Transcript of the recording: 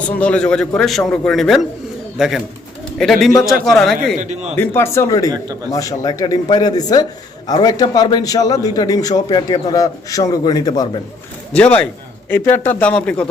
পছন্দ হলে যোগাযোগ করে সংগ্রহ করে নেবেন। দেখেন এটা ডিম বাচ্চা করা নাকি? ডিম পারছে অলরেডি, মাশাআল্লাহ। একটা ডিম পাইরা দিছে, আরো একটা পারবে ইনশাআল্লাহ। দুইটা ডিম সহ পেয়ারটি আপনারা সংগ্রহ করে নিতে পারবেন। যে ভাই, এই পেয়ারটার দাম আপনি কত?